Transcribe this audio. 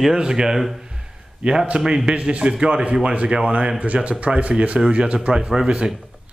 Years ago, you had to mean business with God if you wanted to go on AIM, because you had to pray for your food, you had to pray for everything.